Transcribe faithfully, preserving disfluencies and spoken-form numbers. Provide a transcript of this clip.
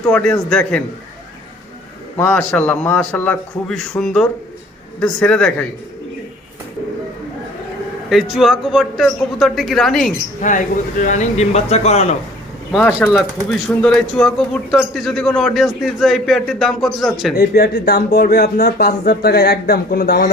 Audience দেখেন, মাশাল্লাহ মাশাল্লাহ, খুবই সুন্দর। এটা ছেড়ে দেখাই। এই চুহা কবুতরটা কবুতরটি কি রানিং? হ্যাঁ, এই কবুতরটি রানিং, ডিম বাচ্চা করানো। মাশাল্লাহ, খুবই সুন্দর। এই চুহা কবুতরটি যদি কোনো অডিয়েন্স নিতে চায়, এই পেয়ারটির দাম কত যাচ্ছেন? এই পেয়ারটির দাম পড়বে আপনার পাঁচ হাজার টাকা একদম, কোনো দাম।